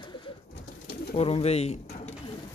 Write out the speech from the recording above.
Porumbei.